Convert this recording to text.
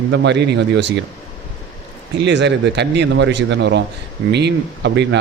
இந்த மாதிரி நீங்கள் வந்து யோசிக்கணும். இல்லையே சார், இது கன்னி அந்த மாதிரி விஷயம் தானே வரும். மீன் அப்படின்னா.